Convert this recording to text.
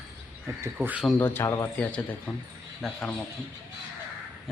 একটি খুব সুন্দর ঝাড়বাতি আছে দেখুন, দেখার মতন।